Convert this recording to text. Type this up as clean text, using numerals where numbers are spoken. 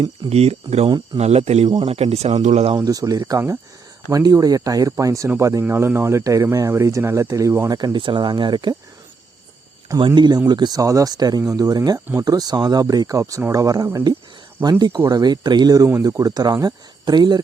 கீர், ground நல்ல தெளிவான condition வந்து உள்ளதாக வந்து சொல்லியிருக்காங்க. வண்டியுடைய டயர் பாயிண்ட்ஸ்னு பார்த்தீங்கன்னாலும் நாலு டயருமே ஆவரேஜ் நல்ல தெளிவான கண்டிஷனில் தாங்க இருக்குது. வண்டியில் உங்களுக்கு சாதா ஸ்டேரிங் வந்து வருங்க மற்றும் சாதா பிரேக் ஆப்ஷனோட வர்ற வண்டி. வண்டி கூடவே ட்ரெய்லரும் வந்து கொடுத்துறாங்க. ட்ரெய்லர்.